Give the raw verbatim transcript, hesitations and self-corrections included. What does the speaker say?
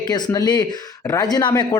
ಕೇಸ್ನಲ್ಲಿ ರಾಜೀನಾಮೆ.